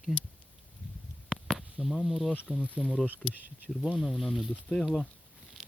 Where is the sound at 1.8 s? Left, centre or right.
Centre.